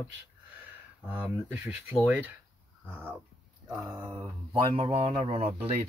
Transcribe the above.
This is Floyd, Weimaraner, and I believe